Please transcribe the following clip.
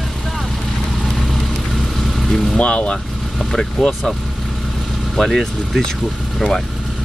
И мало абрикосов. Полезли дычку рвать.